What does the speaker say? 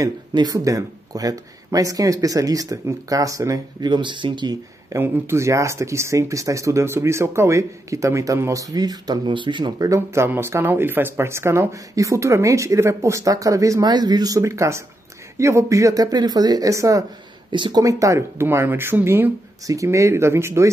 Nem fudendo, correto? Mas quem é um especialista em caça, né? Digamos assim, que é um entusiasta que sempre está estudando sobre isso, é o Cauê, que também está no nosso vídeo, está no nosso vídeo não, perdão, está no nosso canal, ele faz parte desse canal, e futuramente ele vai postar cada vez mais vídeos sobre caça. E eu vou pedir até para ele fazer esse comentário de uma arma de chumbinho, 5,5 da 22.